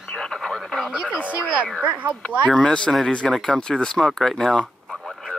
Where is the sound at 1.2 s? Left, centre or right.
Centre.